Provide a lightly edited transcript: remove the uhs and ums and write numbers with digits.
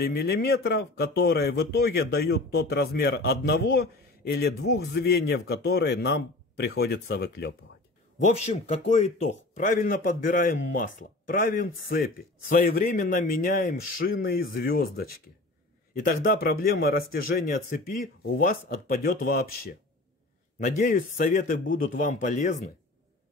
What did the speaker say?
Миллиметров, которые в итоге дают тот размер одного или двух звеньев, которые нам приходится выклепывать. В общем, какой итог? Правильно подбираем масло, правим цепи, своевременно меняем шины и звездочки. И тогда проблема растяжения цепи у вас отпадет вообще. Надеюсь, советы будут вам полезны.